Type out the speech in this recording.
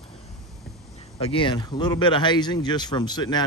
Again, a little bit of hazing just from sitting out.